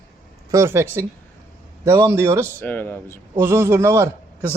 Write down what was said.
Perfect'sin. Devam diyoruz. Evet abicim. Uzun zurna var. Kısa.